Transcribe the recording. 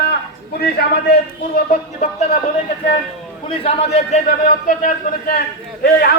Police আমাদের পূর্ববর্তী বক্তারা বলে গেছেন, পুলিশ আমাদের যেভাবে অত্যাচার করেছেন, এই।